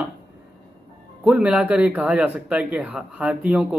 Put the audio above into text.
कुल मिलाकर ये कहा जा सकता है कि हाथियों को।